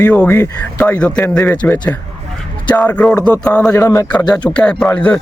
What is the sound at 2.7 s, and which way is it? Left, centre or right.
A man's voice, centre.